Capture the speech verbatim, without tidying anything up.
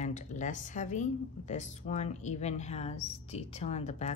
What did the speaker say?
And less heavy. This one even has detail in the back.